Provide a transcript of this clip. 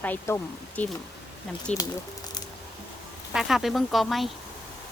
ไปต้มจิ้มน้ำจิ้มอยู่ ไปค่ะไปเบิ่งกอไม้